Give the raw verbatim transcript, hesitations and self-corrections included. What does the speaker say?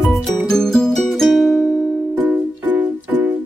(no speech)